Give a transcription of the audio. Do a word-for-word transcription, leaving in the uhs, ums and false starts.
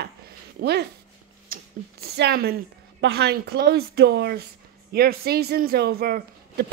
With salmon behind closed doors, your season's over. The